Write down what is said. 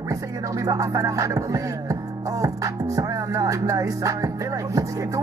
You say you know me, but I find it hard to believe. Oh, sorry I'm not nice. Sorry. They like, he just keep doing.